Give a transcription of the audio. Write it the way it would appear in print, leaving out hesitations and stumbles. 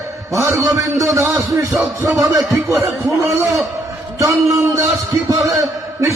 হরগোবিন্দ দাস নৃশংসভাবে কি করে খুন হলো, চন্দন দাস কিভাবে।